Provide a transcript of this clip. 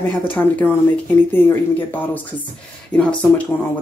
Haven't had the time to get on and make anything or even get bottles because, you know, I have so much going on with